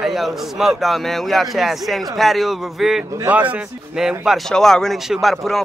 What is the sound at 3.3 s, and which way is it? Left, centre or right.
Speech, right.